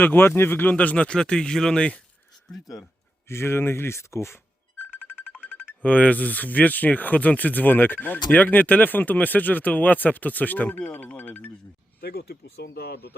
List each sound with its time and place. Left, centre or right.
0.0 s speech: left; by 2.0 s centre
3.2 s speech: left
5.0 s music: centre
5.5 s a sound: centre
5.8 s speech: left